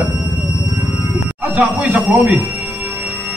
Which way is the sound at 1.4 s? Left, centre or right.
Centre.